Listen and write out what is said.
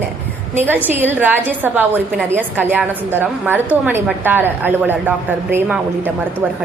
நிகழ்ச்சியில் ராஜ்யசபா உறுப்பினர் எஸ். கல்யாணசுந்தரம், மருத்துவமனை வட்டார அலுவலர் டாக்டர் பிரேமா உள்ளிட்ட மருத்துவர்கள்.